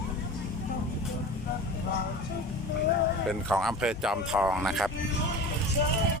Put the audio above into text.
เป็นของอำเภอจอมทองนะครับ